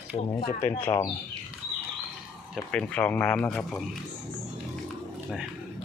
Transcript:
ส่วนนี้จะเป็นคลองน้ำนะครับผม นี่